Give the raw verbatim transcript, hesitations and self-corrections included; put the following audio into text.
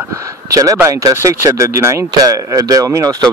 Celebra intersecție de dinainte de o mie nouă sute.